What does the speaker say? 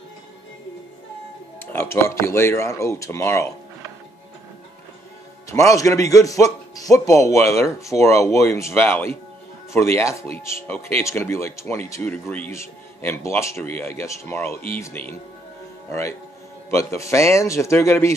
I'll talk to you later on. Oh, tomorrow. Tomorrow's going to be good football weather for Williams Valley, for the athletes. Okay, it's going to be like 22 degrees and blustery, I guess, tomorrow evening. All right. But the fans, if they're going to be